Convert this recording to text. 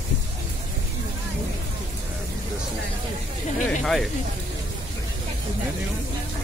And this is, hey, hi. The menu.